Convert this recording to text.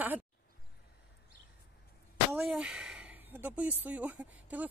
Але дописую телефон.